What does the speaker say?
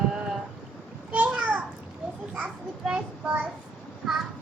Say hello. This is a slipper balls.